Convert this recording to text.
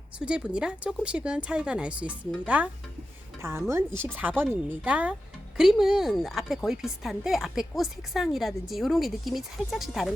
수제분이라 조금씩은 차이가 날 수 있습니다. 다음은 24번입니다. 그림은 앞에 거의 비슷한데 앞에 꽃 색상이라든지 이런 게 느낌이 살짝씩 다른.